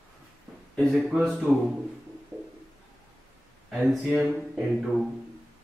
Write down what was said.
Is equals to LCM into.